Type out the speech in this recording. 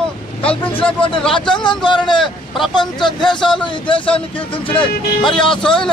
కల్పించినటువంటి రాజ్యాంగం ద్వారానే ప్రపంచ దేశాలు ఈ దేశాన్ని కీర్తించినాయి. మరి ఆ సోయిలు.